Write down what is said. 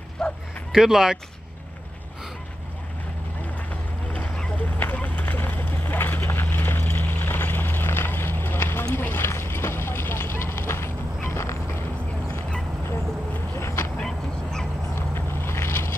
Good luck.